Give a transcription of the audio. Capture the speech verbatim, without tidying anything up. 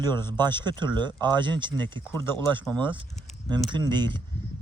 Başka türlü ağacın içindeki kurda ulaşmamız mümkün değil.